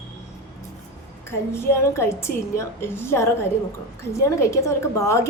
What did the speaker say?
കല്യാണം കഴിച്ച് കഴിഞ്ഞാൽ എല്ലാവരുടെ കാര്യം നോക്കണം. കല്യാണം കഴിക്കാത്തവരൊക്കെ ഭാഗ്യം.